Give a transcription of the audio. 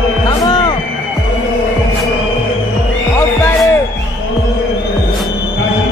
تمام. آفرین.